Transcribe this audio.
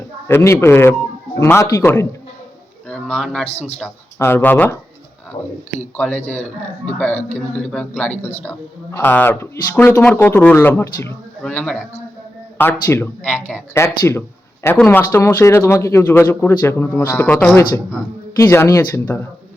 এমনি মা কি করেন? মা নার্সিং স্টাফ। আর বাবা? কি কলেজের chemical department clerical staff. আর স্কুলে তোমার কত রোল নাম্বার ছিল? Roll number 1। 8 ছিল? 1 1। 1 ছিল। এখন মাস্টারমশাইরা তোমাকে কেউ যোগাযোগ করেছে? এখনো তোমার সাথে কথা হয়েছে? হ্যাঁ। কি জানিয়েছেন তারা?